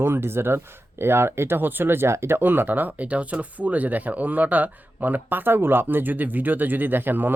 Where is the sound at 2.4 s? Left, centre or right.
Right.